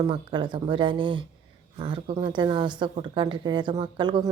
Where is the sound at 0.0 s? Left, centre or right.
Centre.